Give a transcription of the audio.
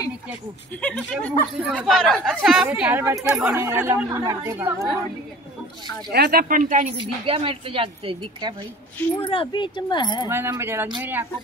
नीचे को। अच्छा, सारे बच्चे बने हैं, लंबू मर्दे भगवान। ये तो पंचानी को दिख गया, मेरे तो जाते दिखा भाई। पूरा बीच में है। मैंने मेरे आंखों।